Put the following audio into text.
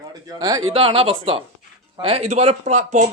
ഇതാണ് അവസ്ഥ. ഇതുപോലെ പുക.